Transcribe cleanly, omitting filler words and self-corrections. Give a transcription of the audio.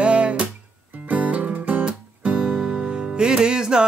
It is not.